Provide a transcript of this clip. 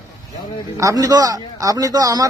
আপনি তো আমার।